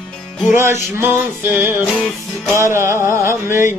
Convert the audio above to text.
Uğraşman serus aramey.